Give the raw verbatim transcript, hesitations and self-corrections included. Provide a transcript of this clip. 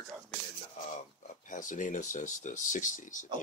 I've been in uh, Pasadena since the sixties.